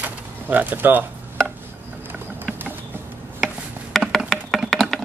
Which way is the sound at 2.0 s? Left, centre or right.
Right.